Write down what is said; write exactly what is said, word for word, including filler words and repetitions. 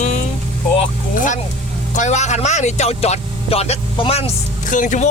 พอกู คันคอยว่าคันมานี่เจ้าจอดจอดจักประมาณครึ่งชั่วโมง.